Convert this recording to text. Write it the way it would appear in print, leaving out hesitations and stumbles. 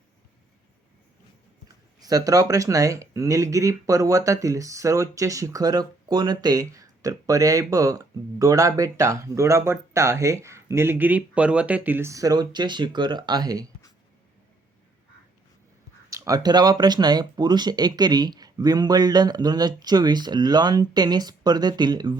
17वा प्रश्न आहे, निलगिरी पर्वतातील सर्वोच्च शिखर कोणते? तर पर्याय ब डोडाबेट्टा. डोडाबेट्टा हे निलगिरी पर्वतातील सर्वोच्च शिखर आहे. 18वा प्रश्न आहे, पुरुष एकेरी Wimbledon 2024 lawn tennis स्पर्धेतील.